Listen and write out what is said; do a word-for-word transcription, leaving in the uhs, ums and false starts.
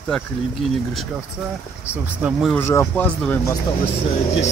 Спектакль Евгения Гришковца. Собственно, мы уже опаздываем, осталось десять.